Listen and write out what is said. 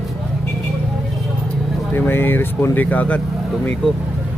Okay, may responde ka agad. Tumiko.